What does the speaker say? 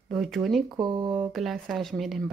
Ɗo joni ko glaçage meɗen.